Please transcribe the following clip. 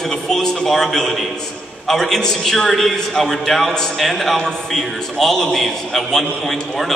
To the fullest of our abilities. Our insecurities, our doubts, and our fears, all of these at one point or another.